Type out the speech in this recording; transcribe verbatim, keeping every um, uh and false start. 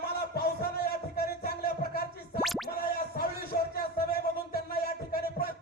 मला पावसानं या ठिकाणी चांगल्या प्रकारची साथ, मला या सावळेश्वरच्या सभेमधून त्यांना या ठिकाणी.